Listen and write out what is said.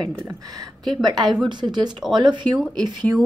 Pendulum. Okay, but I would suggest all of you, if you